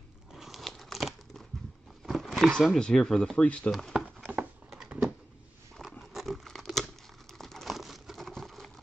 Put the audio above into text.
He said, I'm just here for the free stuff.